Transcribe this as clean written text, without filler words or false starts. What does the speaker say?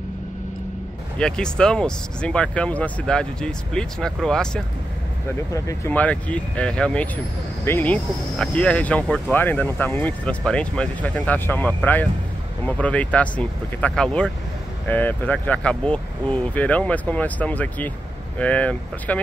E aqui estamos, desembarcamos na cidade de Split, na Croácia. Já deu para ver que o mar aqui é realmente bem limpo. Aqui é a região portuária, ainda não está muito transparente, mas a gente vai tentar achar uma praia. Vamos aproveitar sim, porque está calor, apesar que já acabou o verão, mas como nós estamos aqui praticamente